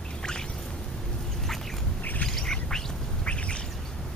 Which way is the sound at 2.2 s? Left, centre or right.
Centre.